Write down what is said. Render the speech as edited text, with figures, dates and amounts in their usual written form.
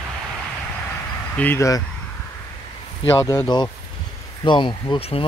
Idę, jadę do domu bursztynowy.